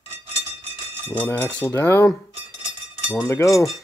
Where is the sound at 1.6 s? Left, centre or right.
Left.